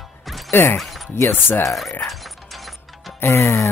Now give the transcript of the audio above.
Yes sir.